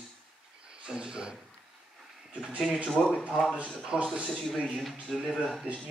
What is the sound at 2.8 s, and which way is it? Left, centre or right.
Speech, centre.